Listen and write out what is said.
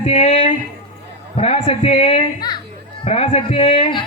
Parasakthi Parasakthi.